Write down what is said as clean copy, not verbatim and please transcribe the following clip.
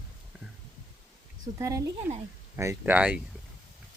સુધારેલી છે ને? હા, તો આઈ.